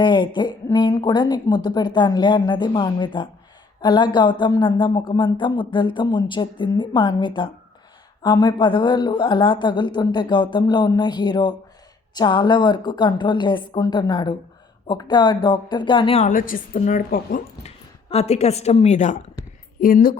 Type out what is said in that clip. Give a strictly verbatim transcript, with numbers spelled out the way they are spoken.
అయితే నేను కూడా నీకు ముద్దు పెడతానులే అన్నది మాన్విత. అలా గౌతమ్ నంద ముఖమంతా ముద్దలతో ముంచెత్తింది మాన్విత. ఆమె పెదవులు అలా తగులుతుంటే గౌతమ్లో ఉన్న హీరో చాలా వరకు కంట్రోల్ చేసుకుంటున్నాడు. ఒకట డాక్టర్గానే ఆలోచిస్తున్నాడు పాపం అతి కష్టం మీద. ఎందుకు?